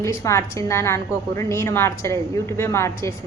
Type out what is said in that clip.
English మార్చిందా అని అనుకోకూడదు, నేను మార్చలేదు, యూట్యూబే మార్చేసింది.